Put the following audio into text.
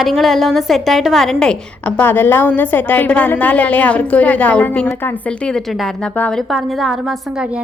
കാര്യങ്ങളെല്ലാം ഒന്ന് സെറ്റായിട്ട് വരണ്ടേ? അപ്പോൾ അതെല്ലാം ഒന്ന് സെറ്റായിട്ട് വന്നാലല്ലേ അവർക്കൊരു ഇതാവും. പിന്നെ കൺസൾട്ട് ചെയ്തിട്ടുണ്ടായിരുന്നു. അപ്പോൾ അവർ പറഞ്ഞത് 6 മാസം കഴിയാൻ.